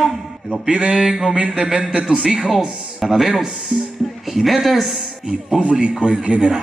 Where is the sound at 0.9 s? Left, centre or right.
Centre.